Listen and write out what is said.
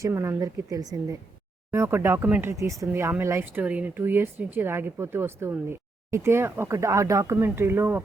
మనందరికీ తెలిసిందే. ఆమె ఒక డాక్యుమెంటరీ తీస్తుంది. ఆమె లైఫ్ స్టోరీని 2 ఇయర్స్ నుంచి ఆగిపోతూ వస్తూ ఉంది. అయితే ఆ డాక్యుమెంటరీలో.